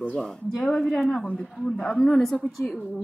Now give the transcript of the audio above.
Njyewe biriya ntabwo mbikunda. None se kuki?